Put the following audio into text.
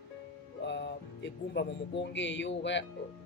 eggumba mu mugongo eyo oba.